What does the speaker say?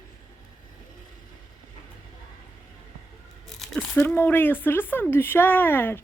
Isırma orayı, ısırırsan düşer.